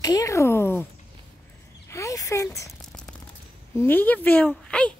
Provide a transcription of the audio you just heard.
Kerel. Hi, vent. Nee, jawel. Hi.